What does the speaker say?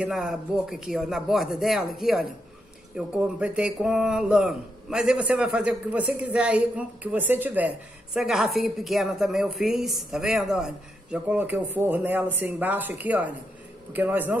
Na boca aqui, ó, na borda dela aqui, olha, eu completei com lã. Mas aí você vai fazer o que você quiser aí, com o que você tiver. Essa garrafinha pequena também eu fiz, tá vendo, olha? Já coloquei o forro nela assim embaixo aqui, olha. Porque nós não